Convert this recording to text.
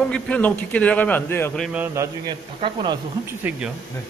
깊이는 너무 깊게 내려가면 안 돼요. 그러면 나중에 다 깎고 나서 흠집 생겨. 네.